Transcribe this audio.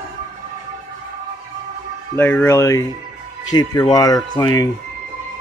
They really keep your water clean.